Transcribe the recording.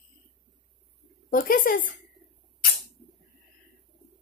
Blow kisses.